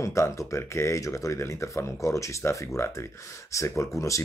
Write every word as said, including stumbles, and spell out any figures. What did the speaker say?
Non tanto perché i giocatori dell'Inter fanno un coro, ci sta, figuratevi se qualcuno si